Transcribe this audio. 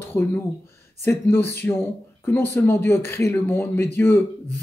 Nous cette notion que non seulement Dieu a créé le monde, mais Dieu